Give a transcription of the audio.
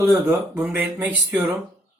Oluyordu. Bunu belirtmek istiyorum.